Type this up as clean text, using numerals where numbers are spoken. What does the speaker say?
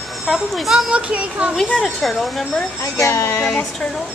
Probably. Mom, look, here he comes. Well, we had a turtle, remember? Hi, guys. Grandma's turtle.